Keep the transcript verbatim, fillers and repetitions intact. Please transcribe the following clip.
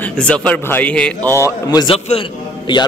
जफ़र भाई हैं और मुजफ्फर यार।